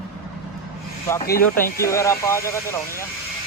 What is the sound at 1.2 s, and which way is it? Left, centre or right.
Speech, left.